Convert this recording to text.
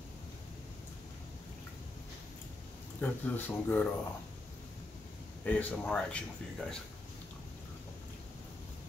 This is some good ASMR action for you guys.